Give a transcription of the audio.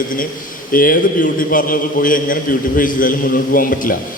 ഏത് ബ്യൂട്ടി പാർലറിൽ പോയി എങ്ങനെ ബ്യൂട്ടിഫൈ ചെയ്താലും മുന്നോട്ട് പോകാൻ പറ്റില്ല.